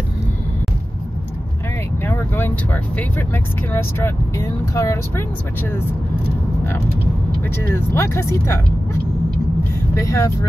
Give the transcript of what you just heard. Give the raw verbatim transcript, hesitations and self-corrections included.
All right, now we're going to our favorite Mexican restaurant in Colorado Springs, which is, oh, which is La Casita. They have